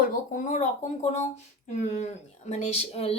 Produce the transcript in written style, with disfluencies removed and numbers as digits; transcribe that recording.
বলবো কোনো রকম কোনো মানে।